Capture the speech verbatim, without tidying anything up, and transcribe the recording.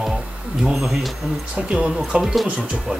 日本の編あの先ほどのカブトムシのチョコは。